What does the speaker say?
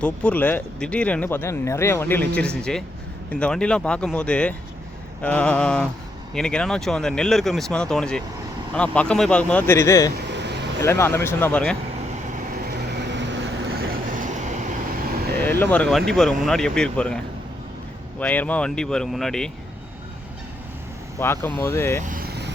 தொப்பூரில் திடீர்னு பார்த்தீங்கன்னா நிறைய வண்டிகள் நிச்சிருந்துச்சு. இந்த வண்டிலாம் பார்க்கும்போது எனக்கு என்னென்னா அந்த நெல் இருக்கிற மிஷின் தான் தோணுச்சு. ஆனால் பக்கம் போய் பார்க்கும்போது தான் தெரியுது எல்லாமே அந்த மிஷின் தான். பாருங்கள், எல்லாம் பாருங்கள், வண்டி பாருங்கள் முன்னாடி எப்படி இருக்கு பாருங்கள், பயங்கரமாக வண்டி பாருங்கள் முன்னாடி பார்க்கும்போது.